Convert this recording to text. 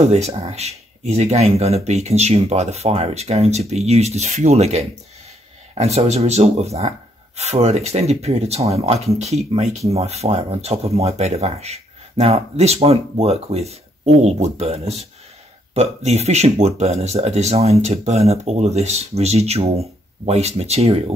This ash is again going to be consumed by the fire. It's going to be used as fuel again. And so as a result of that, for an extended period of time, I can keep making my fire on top of my bed of ash. Now, this won't work with all woodburners, but the efficient wood burners that are designed to burn up all of this residual waste material.